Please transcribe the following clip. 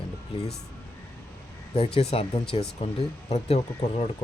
Please దయచేసి అర్థం చేసుకోండి. ప్రతి ఒక్క కుర్రోడు.